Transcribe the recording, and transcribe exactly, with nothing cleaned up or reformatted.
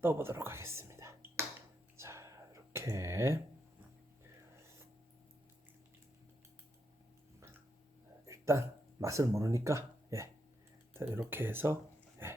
떠보도록 하겠습니다. 자, 이렇게 일단 맛을 모르니까 예, 이렇게 해서 예.